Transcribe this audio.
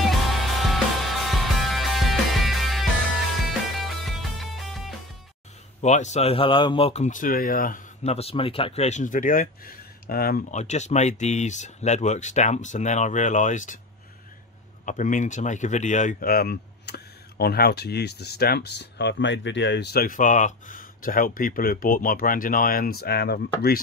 Right, so hello and welcome to another Smelly Cat Creations video. I just made these leadwork stamps and then I realised I've been meaning to make a video on how to use the stamps. I've made videos so far to help people who have bought my branding irons, and I've